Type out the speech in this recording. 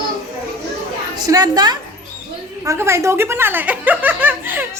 श्रद्धा, अगं बाई, दोघी पण आलाय.